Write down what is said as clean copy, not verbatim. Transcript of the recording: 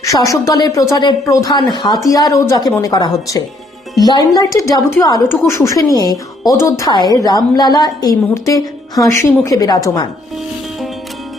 শাসক দলের প্রচারের প্রধান হাতিয়ারও যাকে মনে করা হচ্ছে। লাইমলাইটের যাবতীয় আলোটুকু শুষে নিয়ে অযোধ্যায় রামলালা এই মুহূর্তে হাসি মুখে বিরাজমান।